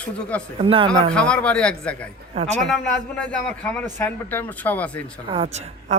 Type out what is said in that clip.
সুযোগ আছে? আমার না, না, না। খামার বাড়ি এক জায়গায়। আচ্ছা। আমার নাম নাজমুন, যে আমার খামারের সাইনবোর্ড টাইনবোর্ড সব আছে ইনশাল্লাহ। আচ্ছা।